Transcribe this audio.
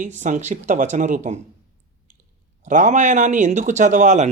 సంక్షిప్త వచన రూపం. రామాయణాన్ని ఎందుకు చదవాలంటే?